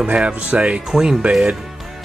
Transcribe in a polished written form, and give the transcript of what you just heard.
Has a queen bed.